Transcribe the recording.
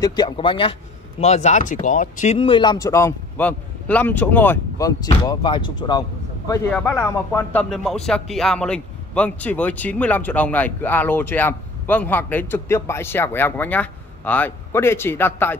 Tiết kiệm các bác nhé. Mà giá chỉ có 95 triệu đồng. Vâng, 5 chỗ ngồi. Vâng, chỉ có vài chục triệu đồng. Vậy thì bác nào mà quan tâm đến mẫu xe Kia Morning, vâng, chỉ với 95 triệu đồng này cứ alo cho em. Vâng, hoặc đến trực tiếp bãi xe của em các bác nhá. Đấy, có địa chỉ đặt tại